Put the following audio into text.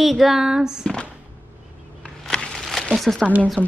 Ligas. Estos también son